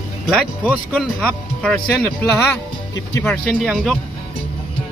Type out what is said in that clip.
Glide post-kon half percent ripilaha, 50% de angjok.